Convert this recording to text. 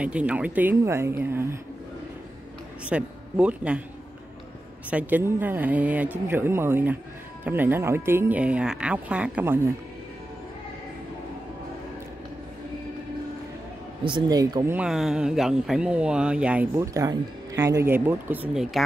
Thì nổi tiếng về xe bus nè, xe 9 tới lại 9:30 10 nè. Trong này nó nổi tiếng về áo khoác các mọi người. Cindy cũng gần phải mua giày bút rồi, hai đôi giày bút của Cindy cao.